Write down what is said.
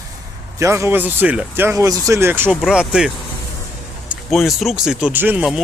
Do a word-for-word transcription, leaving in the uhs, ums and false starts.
Тягове зусилля. Тягове зусилля, якщо брати по інструкції, то Джинма.